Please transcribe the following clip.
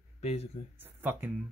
Basically. It's fucking.